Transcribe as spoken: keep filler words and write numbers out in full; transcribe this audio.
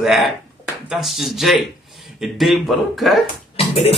That. That's just Jay. It did, but okay.